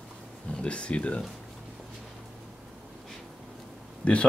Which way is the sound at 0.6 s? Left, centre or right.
Left.